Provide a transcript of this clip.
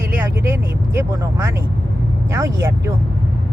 แล้วอยู่เด้นี่ ยายบุญออกมานี่ ยาวเหยียดอยู่